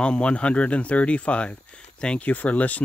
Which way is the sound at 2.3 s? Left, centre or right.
Left.